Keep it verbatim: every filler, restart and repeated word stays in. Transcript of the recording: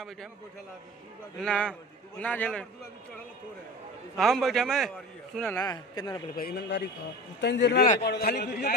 बैठे ना ना झेले हम बैठे मैं सुना ना कितना रुपये ईमानदारी का तनी देर ना खाली वीडियो।